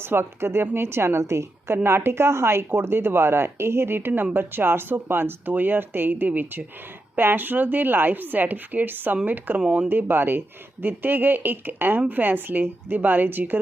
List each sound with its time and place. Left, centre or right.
0.0 s a woman's voice: right